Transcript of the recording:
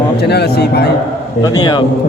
ชนะละ 4 ใบ ตอนนี้ครับ